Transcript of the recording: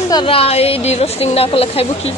তারা এই রোস্টিং না করলে খাইবো কি?